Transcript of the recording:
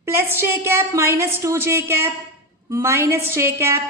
Plus j cap minus 2j cap minus j cap.